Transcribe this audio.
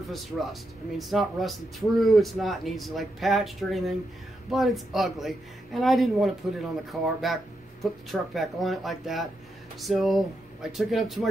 Surface rust. I mean, it's not rusted through, it's not needs like patched or anything, but it's ugly. And I didn't want to put it on the car back, put the truck back on it like that. So I took it up to my